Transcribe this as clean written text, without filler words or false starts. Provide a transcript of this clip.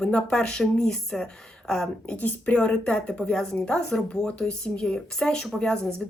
На перше місце якісь пріоритети, пов'язані, да, з роботою, з сім'єю, все, що пов'язане з